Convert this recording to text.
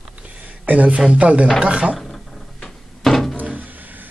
En el frontal de la caja.